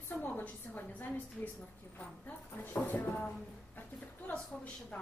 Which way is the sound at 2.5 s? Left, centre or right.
Left.